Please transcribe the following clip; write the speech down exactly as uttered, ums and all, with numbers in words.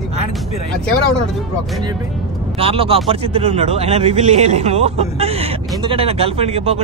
చివర ఉన్నాడు చూడు. కార్లో ఒక అపరిచితుడు ఉన్నాడు, ఆయన రివీల్ చేయలేము ఎందుకంటే ఆయన గర్ల్ ఫ్రెండ్ చెప్పకుండా.